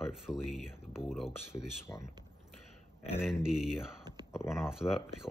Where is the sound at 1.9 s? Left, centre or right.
Centre.